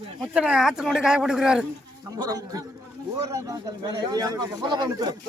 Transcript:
முத்தனை ஆற்றுல கொண்டு காய போட்டுக்கிறாரு.